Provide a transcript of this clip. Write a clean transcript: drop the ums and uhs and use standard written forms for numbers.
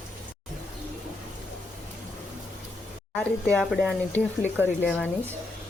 આ રીતે આપણે આની ઢેફલી કરી લેવાની.